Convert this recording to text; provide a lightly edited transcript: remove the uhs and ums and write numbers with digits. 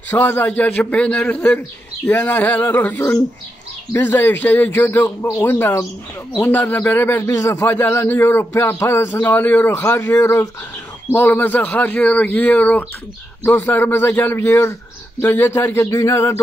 Sağda keçi peyniridir. Yine helal olsun. Biz de işte iyi kötü onlarla beraber biz de faydalanıyoruz, parasını alıyoruz, harcıyoruz, malımızı harcıyoruz, yiyoruz, dostlarımıza gelip yiyor. Yeter ki dünyada.